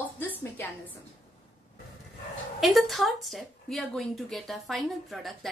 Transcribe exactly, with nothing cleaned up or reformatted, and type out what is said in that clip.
Of this mechanism. In the third step, we are going to get our final product, that